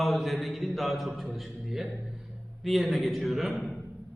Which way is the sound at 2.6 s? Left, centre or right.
Centre.